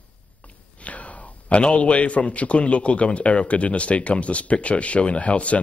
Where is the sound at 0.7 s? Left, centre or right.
Left.